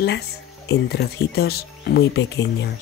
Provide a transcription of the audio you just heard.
En trocitos muy pequeños.